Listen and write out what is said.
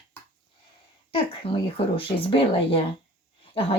Так, мої хороші, збила я. Ага,